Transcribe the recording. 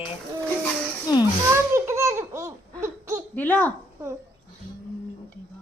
दिलं.